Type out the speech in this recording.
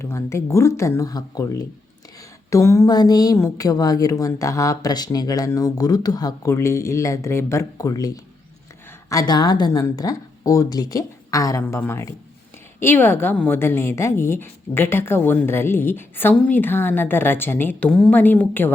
ಇರುವಂತೆ ಗುರುತನ್ನು ಹಾಕ್ಕೊಳ್ಳಿ. ತುಂಬಾ ಮುಖ್ಯವಾಗಿರುವಂತಹ ಪ್ರಶ್ನೆಗಳನ್ನು ಗುರುತು ಹಾಕ್ಕೊಳ್ಳಿ, ಇಲ್ಲದ್ರೆ ಬರ್ಕೊಳ್ಳಿ. ಅದಾದ ನಂತರ ಓದಲಿಕ್ಕೆ ಆರಂಭ ಮಾಡಿ. ಇವಾಗ ಮೊದಲನೇದಾಗಿ ಘಟಕ 1ರಲ್ಲಿ ಸಂವಿಧಾನದ ರಚನೆ ತುಂಬಾ ಮುಖ್ಯವಾಗಿ.